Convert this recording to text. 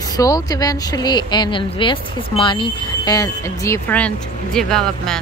Sold eventually and invest his money in different development.